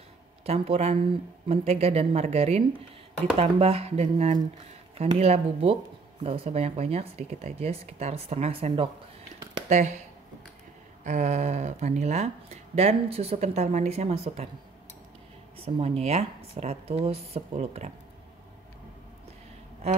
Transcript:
Campuran mentega dan margarin ditambah dengan vanila bubuk, nggak usah banyak-banyak, sedikit aja, sekitar setengah sendok teh vanila, dan susu kental manisnya masukkan semuanya ya, 110 gram.